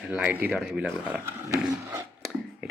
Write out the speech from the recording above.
Light দিয়ে আরও heavy লাগবে কালার।